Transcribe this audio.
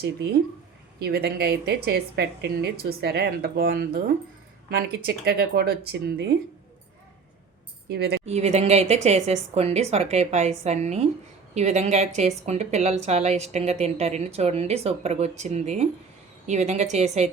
ఇది ఈ విధంగా అయితే చేసి పెట్టండి. చూసారా ఎంత బాగుందో, మనకి చిక్కగా కూడా వచ్చింది. ఈ విధంగా అయితే చేసేసుకోండి సొరకాయ పాయసాన్ని. ఈ విధంగా చేసుకుంటే పిల్లలు చాలా ఇష్టంగా తింటారండి. చూడండి సూపర్గా వచ్చింది. ఈ విధంగా చేసి.